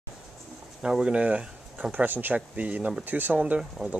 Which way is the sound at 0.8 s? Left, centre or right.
Centre.